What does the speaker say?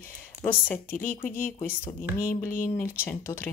Rossetti liquidi, questo di Maybelline, il 130.